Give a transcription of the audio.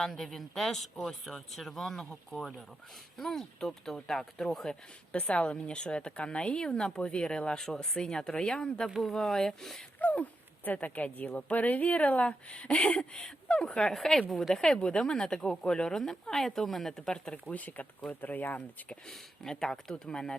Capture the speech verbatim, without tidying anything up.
Він теж ось о, червоного кольору. Ну, тобто, так, трохи писали мені, що я така наївна, повірила, що синя троянда буває. Ну, це таке діло. Перевірила. Ну, хай, хай буде, хай буде. У мене такого кольору немає, то у мене тепер три кущика такої трояндочки. Так, тут у мене.